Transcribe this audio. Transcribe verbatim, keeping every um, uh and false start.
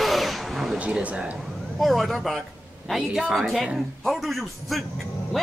How Vegeta's at? All right, I'm back. How you going, Kitten? How do you think?